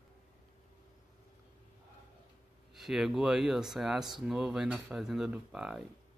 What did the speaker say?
Chegou aí, ó, sanhaço novo aí na fazenda do pai.